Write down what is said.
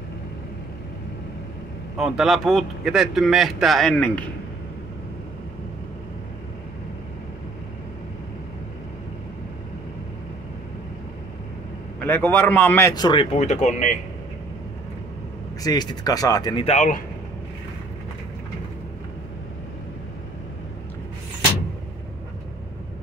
On täällä puut jätetty mehtää ennenkin. Melko varmaan metsuripuita, kun niin siistit kasat ja niitä on.